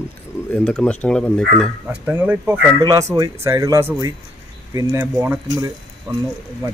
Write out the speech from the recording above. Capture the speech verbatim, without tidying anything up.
എന്തൊക്കെ നഷ്ടങ്ങളാണ് വന്നേക്കുന്നത്? നഷ്ടങ്ങൾ ഇപ്പോൾ ഫ്രണ്ട് ഗ്ലാസ് പോയി, സൈഡ് ഗ്ലാസ് പോയി, പിന്നെ ബോണറ്റിൽ വന്നു.